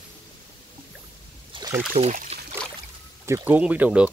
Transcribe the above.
Hên xui. Chưa cuốn biết đâu được.